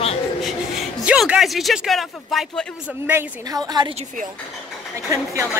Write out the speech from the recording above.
Yo guys, we just got off of Viper. It was amazing. How did you feel? I couldn't feel my